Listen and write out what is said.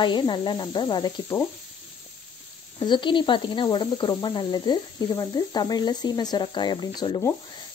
நல்லா நம்ம வதக்கிப்போம். ஜுக்கினி பார்த்திங்கன்னா உடம்புக்கு ரொம்ப நல்லது. இது வந்து தமிழில் சீமை சுரக்காய் அப்படின்னு சொல்லுவோம்.